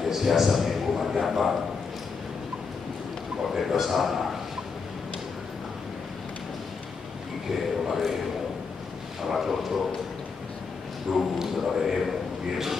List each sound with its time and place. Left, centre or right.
0.0 s a sound: centre
1.2 s a man's voice: centre
3.5 s a man's voice: centre
7.9 s a man's voice: centre
9.3 s a man's voice: centre
11.1 s a man's voice: centre